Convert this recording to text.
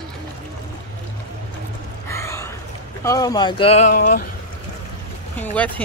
Oh my God. He wet.